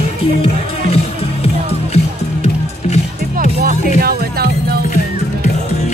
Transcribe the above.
People are walking out without knowing.